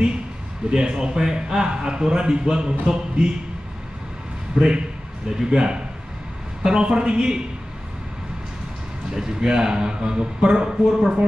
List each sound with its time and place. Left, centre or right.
0.7 s a man's voice: right
4.6 s a man's voice: right
9.1 s a man's voice: centre